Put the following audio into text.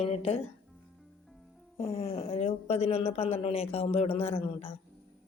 കഴിഞ്ഞിട്ട് ഒരു 11-12 മണിയൊക്കെ ആകുമ്പോൾ ഇവിടെ നിന്ന് ഇറങ്ങും കേട്ടോ.